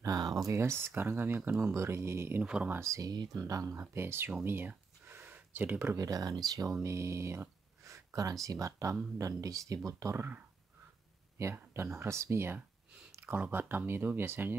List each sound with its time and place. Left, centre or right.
0.0 s a sound: right
0.5 s speech: right; by 1.7 s centre
1.7 s speech: right
2.4 s speech: centre
2.8 s speech: right
3.1 s speech: right
3.9 s speech: right
4.5 s a sound: right
5.9 s speech: right
6.8 s speech: right
10.1 s speech: right
13.2 s speech: right